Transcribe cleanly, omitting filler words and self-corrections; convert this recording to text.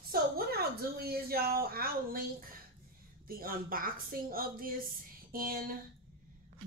So what I'll do is, y'all, I'll link the unboxing of this in.